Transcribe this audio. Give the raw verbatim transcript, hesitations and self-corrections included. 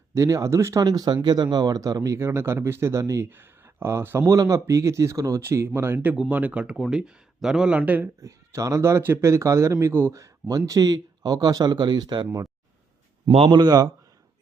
దీన్ని అదృష్టానికి సంకేతంగా వాడతారు. మీకు ఎక్కడైనా కనిపిస్తే దాన్ని సమూలంగా పీకి తీసుకొని వచ్చి మన ఇంటి గుమ్మాన్ని కట్టుకోండి. దానివల్ల అంటే ఛానల్ ద్వారా చెప్పేది కాదు కానీ మీకు మంచి అవకాశాలు కలిగిస్తాయి అన్నమాట. మామూలుగా.